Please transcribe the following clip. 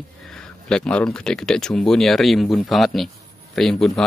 Black maroon gede-gede jumbo nih ya, rimbun banget nih. Rimbun banget.